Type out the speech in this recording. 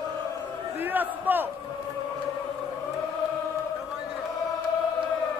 L'USMA.